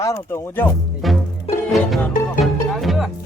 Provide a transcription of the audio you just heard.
સારું, તો હું જાઉં. એ સારું. આવજો.